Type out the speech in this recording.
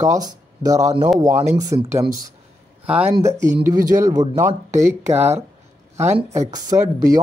Because there are no warning symptoms and the individual would not take care and exert beyond.